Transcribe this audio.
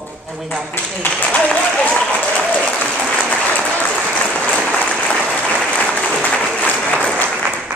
And we have to change it. I love it.